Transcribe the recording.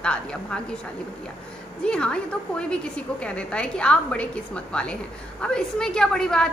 बता दिया, भाग्यशाली भैया। जी हाँ, ये तो कोई भी किसी को कह देता है कि आप बड़े किस्मत वाले हैं। अब इसमें क्या बड़ी बात।